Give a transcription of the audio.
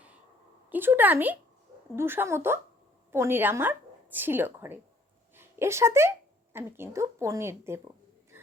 কিছুটা আমি 200 মতো পনির আমার ছিল ঘরে, এর সাথে আমি কিন্তু পনির দেব।